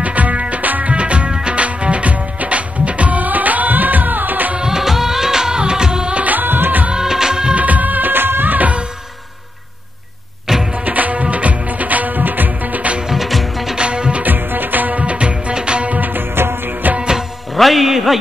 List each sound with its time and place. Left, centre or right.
0.0 s music: right
0.9 s music: right
4.6 s music of bollywood: centre
6.3 s music: right
6.9 s music of bollywood: right
7.5 s music of bollywood: right
10.9 s music: right
13.1 s music: centre
13.7 s music: right
14.2 s music: right
15.0 s music: right
15.9 s music: right
17.6 s music: centre
17.8 s a sound: centre